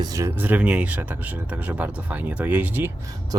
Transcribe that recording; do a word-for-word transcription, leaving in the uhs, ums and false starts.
Zrywniejsze, także, także bardzo fajnie to jeździ. Co